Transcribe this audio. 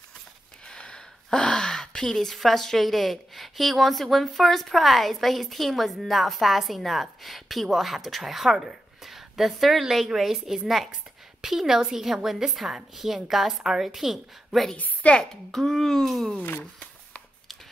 Ah, Pete is frustrated. He wants to win first prize, but his team was not fast enough. Pete will have to try harder. The third leg race is next. Pete knows he can win this time. He and Gus are a team. Ready, set, groove.